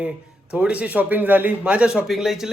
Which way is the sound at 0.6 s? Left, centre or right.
Centre.